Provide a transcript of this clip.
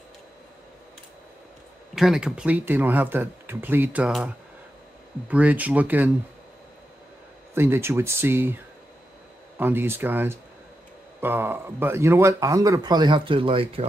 Kind of complete. They don't have that complete bridge looking thing that you would see on these guys. But you know what? I'm going to probably have to like